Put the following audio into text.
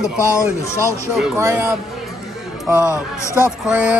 The following is salt shell crab, stuffed crab.